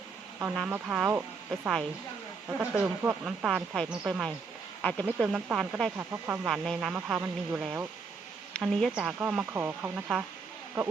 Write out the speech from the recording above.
เอาน้ำมะพร้าวไปใส่ แล้วก็เติมพวกน้ำตาลใส่ลงไปใหม่ อาจจะไม่เติมน้ำตาลก็ได้ค่ะ เพราะความหวานในน้ำมะพร้าวมันมีอยู่แล้ว อันนี้ยะจ๋าก็มาขอเขานะคะ ก็